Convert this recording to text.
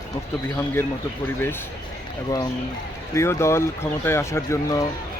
মুক্ত বিহঙ্গের মতো পরিবেশ এবং প্রিয় দল ক্ষমতায় আসার জন্য।